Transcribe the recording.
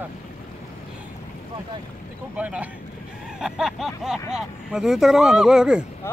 Ik ook bijna. ¿Maar tú estás grabando? ¿Tú aquí?